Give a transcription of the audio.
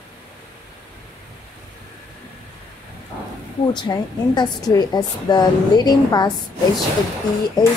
Gucheng Industry is the leading bus HVAC.